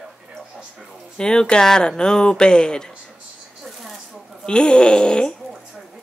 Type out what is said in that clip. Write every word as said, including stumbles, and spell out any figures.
You got a new bed. Yeah.